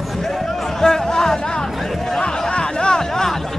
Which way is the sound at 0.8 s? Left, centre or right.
Centre.